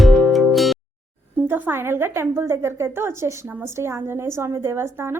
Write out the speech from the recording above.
ఇంకా ఫైనల్గా టెంపుల్ దగ్గరికి అయితే వచ్చేసినాము. శ్రీ ఆంజనేయ స్వామి దేవస్థానం.